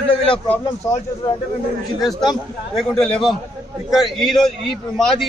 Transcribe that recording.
వీళ్ళ problem solve చేస్తారంటే మేము నుంచి లేస్తాం, లేకుంటే లేవం. ఇక్కడ ఈ రోజు ఈ మాది.